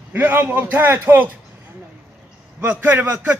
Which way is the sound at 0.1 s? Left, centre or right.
Right.